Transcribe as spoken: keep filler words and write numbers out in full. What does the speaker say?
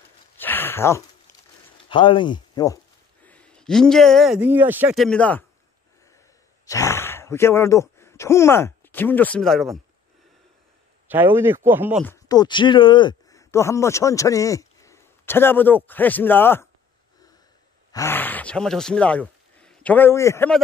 자, 가을능이, 요. 이제 능이가 시작됩니다. 자, 이렇게 오늘도 정말 기분 좋습니다, 여러분. 자, 여기도 있고 한번 또 뒤를 또 한번 천천히 찾아보도록 하겠습니다. 아, 정말 좋습니다. 아주. 제가 여기 해마다.